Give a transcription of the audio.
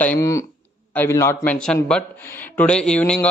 Time I will not mention, but today evening.